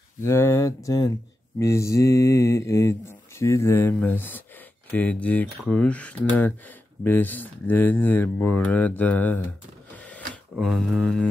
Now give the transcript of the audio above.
Zaten bizi etkilemez. Kedi kuşlar beslenir burada. Onun.